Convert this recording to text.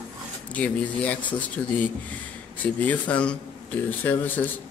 Give easy access to the CPU fan, to services.